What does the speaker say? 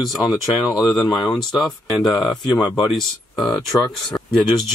On the channel other than my own stuff and a few of my buddies' trucks. Yeah, just.